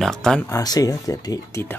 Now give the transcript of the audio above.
Menggunakan AC ya, jadi tidak.